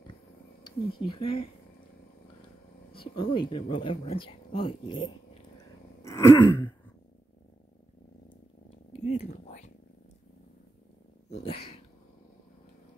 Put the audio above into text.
You see her? Oh, you're gonna roll over, aren't you? Oh, yeah. Good little boy.